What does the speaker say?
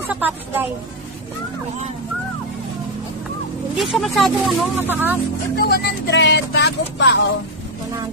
Sapatos, dahil. Hindi siya masyadong ano, mataas. Ito 100, bago pa oh. 100.